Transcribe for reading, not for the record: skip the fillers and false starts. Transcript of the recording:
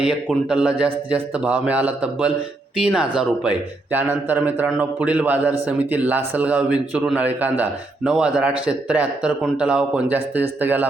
एक क्विंटलला जास्तीत जास्त भाव मिळाला तब्बल 3000 रुपये. त्यानंतर मित्रांनो, पुढील बाजार समिती लासलगाव विंचूर उन्हाळी कांदा 9873 क्विंटल आवक होऊन जास्तीत जास्त गेला.